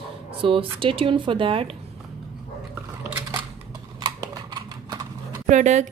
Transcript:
So stay tuned for that. Product.